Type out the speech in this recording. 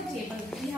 Table. We